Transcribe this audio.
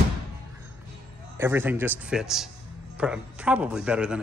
Everything just fits probably better than